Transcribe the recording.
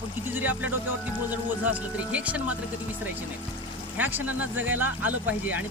पण किती जरी आपल्या डोक्यावरती बोजड ओझं असलं तरी हे क्षण मात्र कधी विसरायचे नाही. ह्या क्षणांना जगायला आलं पाहिजे आणि.